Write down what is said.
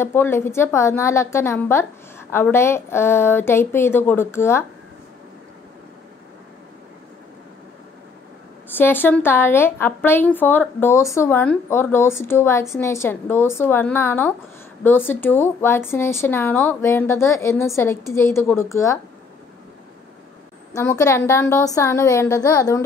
അപ്പോൾ ലഭിച്ച 14 അക്ക നമ്പർ അവിടെ ടൈപ്പ് ചെയ്ത് കൊടുക്കുക. ശേഷം താഴെ applying for dose 1 or dose 2 vaccination, dose 1 ആണോ ഡോസ് 2 വാക്സിനേഷൻ ആണോ വേണ്ടത് എന്ന് സെലക്ട് ചെയ്ത് കൊടുക്കുക. നമുക്ക് രണ്ടാം ഡോസാണ് വേണ്ടത്, അതുകൊണ്ട്.